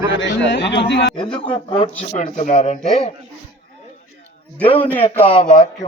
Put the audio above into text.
ఎందుకు పూడ్చి పెడుతున్నారంటే దేవుని యొక్క వాక్యం.